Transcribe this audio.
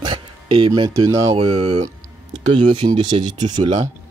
Et maintenant que je vais finir de saisir tout cela,